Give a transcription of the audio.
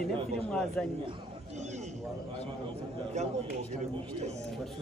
Ne firimu azannya.